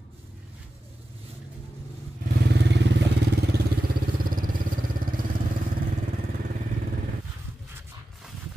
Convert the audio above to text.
(no speech)